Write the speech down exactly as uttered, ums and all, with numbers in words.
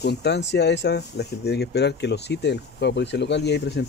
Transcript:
Circunstancia esa, la gente tiene que esperar que lo cite el juzgado de policía local y ahí presentar.